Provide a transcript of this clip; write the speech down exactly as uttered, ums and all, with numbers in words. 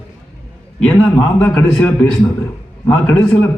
ஏன்னா நான் தான் கடைசியாக பேசினது. நான் கடைசியில்.